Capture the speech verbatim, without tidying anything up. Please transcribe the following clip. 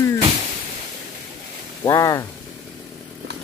Wow.